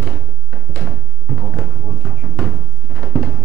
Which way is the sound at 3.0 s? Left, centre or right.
Left.